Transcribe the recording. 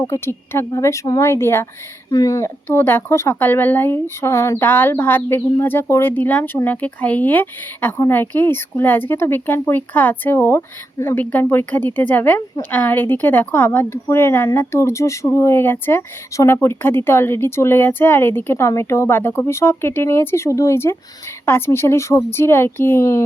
ওকে ঠিকঠাকভাবে সময় দেয়া। তো দেখো সকালবেলায় ডাল ভাত বেগুন ভাজা করে দিলাম সোনাকে খাইয়ে। এখন আর কি স্কুলে আজকে তো বিজ্ঞান পরীক্ষা আছে, ওর বিজ্ঞান পরীক্ষা দিতে যাবে। আর এদিকে দেখো আবার দুপুরে রান্না তোড়জোড় শুরু হয়ে গেছে, সোনা পরীক্ষা দিতে অলরেডি চলে গেছে। আর এদিকে টমেটো বাঁধাকপি সব কেটে নিয়েছি, শুধু ওই যে পাঁচমিশালি সবজির আর কি।